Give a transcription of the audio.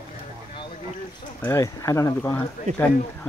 Trời ơi, 250 con hả? Trên.